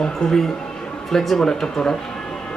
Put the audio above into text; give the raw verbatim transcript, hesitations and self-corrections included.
খুবই ফ্লেক্সিবল একটা প্রোডাক্ট।